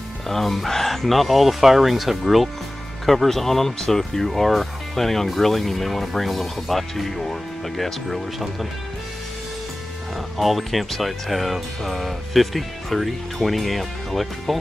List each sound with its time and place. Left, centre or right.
0.3 s speech: centre
10.3 s speech: centre